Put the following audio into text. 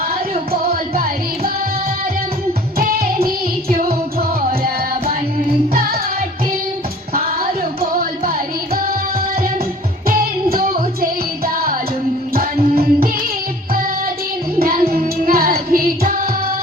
ആരുപോൽ പരിവാരം എനിക്കു ഘോരവൻ കാട്ടിൽ ആരുപോൽ പരിവാരം എന്തു ചെയ്താലും ബന്ധിപ്പതിന്നങ്ങധികാരം.